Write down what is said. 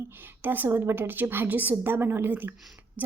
त्यासोबत बटाट्याची भाजीसुद्धा बनवली होती.